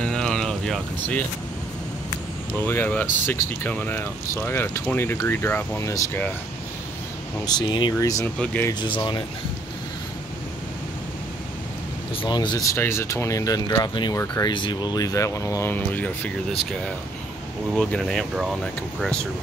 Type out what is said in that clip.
And I don't know if y'all can see it, but we got about 60 coming out. So I got a 20-degree drop on this guy. I don't see any reason to put gauges on it. As long as it stays at 20 and doesn't drop anywhere crazy, we'll leave that one alone, and we got to figure this guy out. We will get an amp draw on that compressor.